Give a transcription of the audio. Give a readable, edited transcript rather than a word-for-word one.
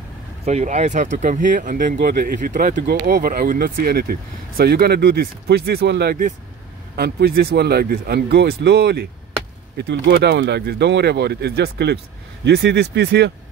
So your eyes have to come here and then go there. If you try to go over, I will not see anything. So you're gonna do this. Push this one like this and push this one like this and go slowly. It will go down like this. Don't worry about it. It's just clips. You see this piece here?